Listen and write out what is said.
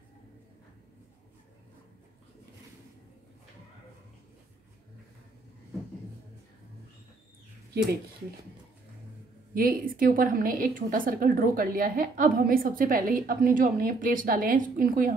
ये देखिए, ये इसके ऊपर हमने एक छोटा सर्कल ड्रॉ कर लिया है। अब हमें सबसे पहले ही अपने जो हमने ये प्लेट्स डाले हैं इनको यहाँ।